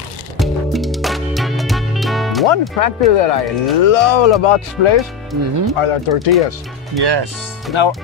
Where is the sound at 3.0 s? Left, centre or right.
Left.